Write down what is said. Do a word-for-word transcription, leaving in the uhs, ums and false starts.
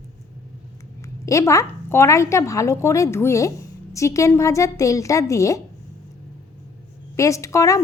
এবার কড়াইটা ভালো করে ধুয়ে চিকেন ভাজার তেলটা দিয়ে পেস্ট করা।